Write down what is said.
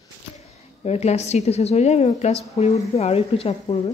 এবার ক্লাস 3-তে শেষ হয়ে যাবে, এবার ক্লাস 4-এ উঠবে, আরও একটু চাপ পড়বে।